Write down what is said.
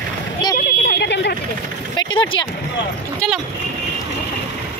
ପେଟି ଧରିଛି, ଚାଲ।